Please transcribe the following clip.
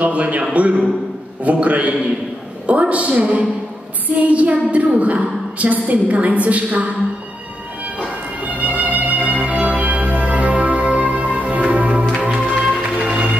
Відновлення миру в Україні. Отже, це є друга частинка ланцюжка.